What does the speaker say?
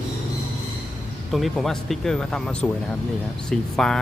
ตรงนี้ผมว่าสติกเกอร์เขาทำมาสวยนะครับนี่ฮะสีฟ้า